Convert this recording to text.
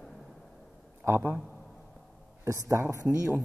Aber es darf nie und